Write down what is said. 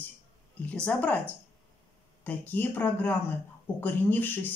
или забрать. Такие программы, укоренившись